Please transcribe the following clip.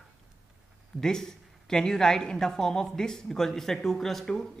This, can you write in the form of this? Because it's a 2 cross 2.